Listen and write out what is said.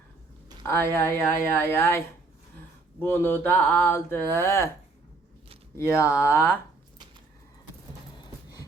Ay ay ay ay ay. Bunu da aldı. Ya.